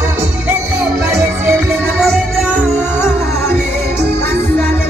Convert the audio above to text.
E le paese le napoletane, passate.